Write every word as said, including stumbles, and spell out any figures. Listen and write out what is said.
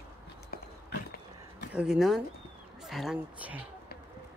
여기는 사랑채.